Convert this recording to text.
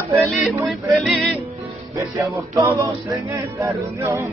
Feliz, muy feliz, deseamos todos en esta reunión.